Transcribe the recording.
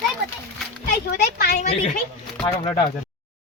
કઈ જોદાય પાણીમાં દેખાય. આગળ લડાવ.